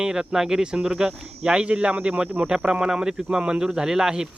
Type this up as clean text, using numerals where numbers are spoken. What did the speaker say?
रत्नागिरी, सिंधुदुर्ग याही जिल्ह्यामध्ये मोठ्या प्रमाणामध्ये पीक विमा मंजूर झालेला आहे.